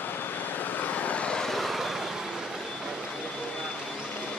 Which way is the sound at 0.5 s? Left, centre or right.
Left.